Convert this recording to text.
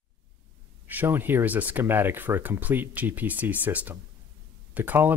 Shown here is a schematic for a complete GPC system. The column